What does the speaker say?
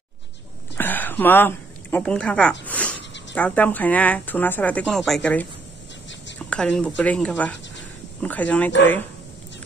Ma, opung thangkha. Tak tam khaina thuna sara tei kono upai kwrwi. Current bo kwrwi hingkhe ba. Kono khaijaknai kwrwi.